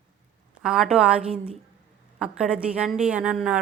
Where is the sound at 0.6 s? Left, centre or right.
Centre.